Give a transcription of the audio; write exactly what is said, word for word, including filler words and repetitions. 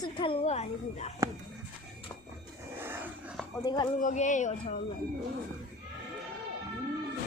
타는 건 아닙니다. 어디 가는 거게요, 저는.